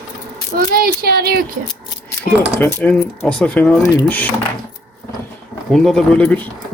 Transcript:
Bu ne işe yarıyor ki? Şu da en aslında fena değilmiş. Bunda da böyle bir